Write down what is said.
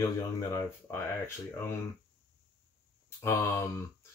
Young that I actually own.